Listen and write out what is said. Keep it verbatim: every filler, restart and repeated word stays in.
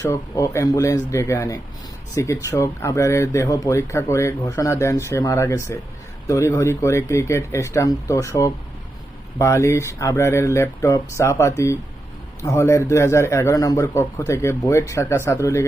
ও ambulance ডেকে আনে। চিকিৎসক আবরারের দেহ পরীক্ষা করে ঘোষণা দেন সে মারা গেছে। তড়িঘড়ি করে ক্রিকেট স্টাম্প, তোষক, বালিশ, আবরারের ল্যাপটপ, চাপাতি হলের দুই হাজার এগারো নম্বর কক্ষ থেকে বুয়েট শাখা ছাত্রলীগের।